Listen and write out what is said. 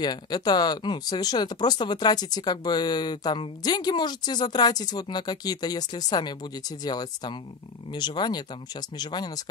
Это, ну, совершенно, это просто вы тратите как бы там деньги можете затратить вот на какие-то, если сами будете делать там межевание, там сейчас межевание у нас.